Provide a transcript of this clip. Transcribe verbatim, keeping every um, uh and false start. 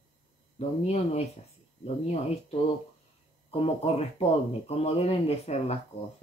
Lo mío no es así, lo mío es todo como corresponde, como deben de ser las cosas.